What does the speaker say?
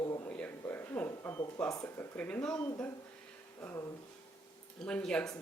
Якби, ну, або класика криміналу, да? Маньяк з